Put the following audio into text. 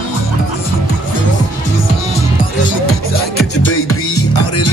Out in the beach, I catch a baby. Out in